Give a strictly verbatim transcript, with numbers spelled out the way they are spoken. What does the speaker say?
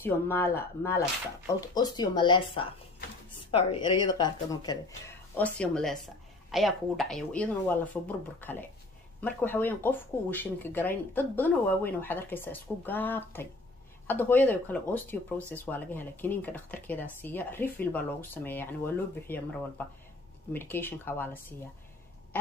Osteomalacia, osteomalacia, sorry, ereyada qaarkood oo kale, osteomalacia ayaa kugu dhacaya, iyaduna waa lafa burbur kale. Marka waxa weeyaan qofku wuu shrink garayn. Dad badan oo waaweyn waxaad arkaysaa isku gaabtay. Hadda hooyada oo kale osteoporosis waa laga helay, kiniinka dhakhtarkeedaa siiya, refill baa loogu sameeya, yani waa loo buuxiya mar walba, medicationka waa la siiyaa.